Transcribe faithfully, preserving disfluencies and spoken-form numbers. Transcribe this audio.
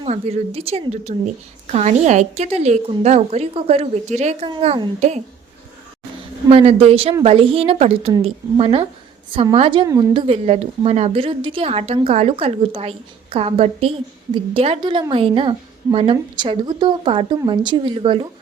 అభివృద్ధి చెందుతుంది. కానీ ఐక్యత లేకుండా ఒకరికొకరు వ్యతిరేకంగా ఉంటే మన దేశం బలహీనపడుతుంది. మన సమాజం ముందు వెళ్ళదు. మన అభివృద్ధికి ఆటంకాలు కలుగుతాయి. కాబట్టి విద్యార్థులమైన మనం చదువుతో పాటు మంచి విలువలు.